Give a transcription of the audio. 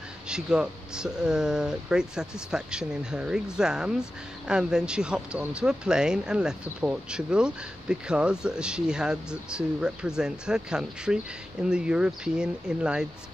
She got great satisfaction in her exams, and then she hopped onto a plane and left for Portugal because she had to represent her country in the European Inline.